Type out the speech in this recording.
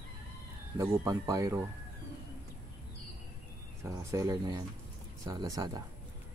Dagupan Pyro sa seller na yan sa Lazada.